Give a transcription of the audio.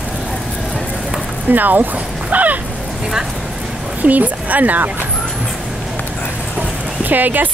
No. He needs a nap. Okay, I guess.